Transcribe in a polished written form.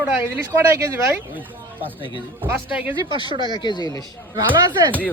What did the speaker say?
ইলিশ কটায় কেজি ভাই? 5 টাকা কেজি। 5 টাকা কেজি, 500 টাকা কেজি ইলিশ। ভালো আছেন?